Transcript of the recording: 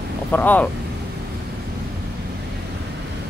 Overall.